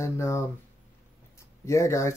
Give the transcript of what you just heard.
And yeah, guys.